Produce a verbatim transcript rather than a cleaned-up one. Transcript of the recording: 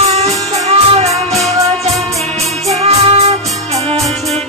Jumping down,